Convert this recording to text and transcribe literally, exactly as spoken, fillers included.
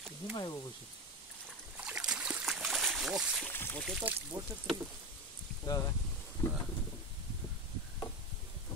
Поднимай его выше. О, вот это больше три. Да.